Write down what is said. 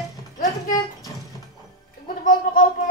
Lukt het? Ik moet hem ook nog open.